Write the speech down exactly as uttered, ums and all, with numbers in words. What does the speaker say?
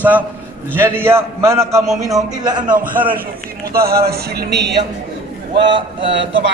الجالية ما نقموا منهم إلا أنهم خرجوا في مظاهرة سلمية، وطبعا.